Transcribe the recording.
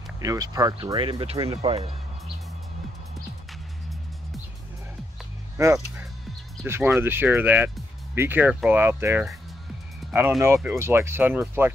And it was parked right in between the fire. Well, just wanted to share that. Be careful out there. I don't know if it was like sun reflecting.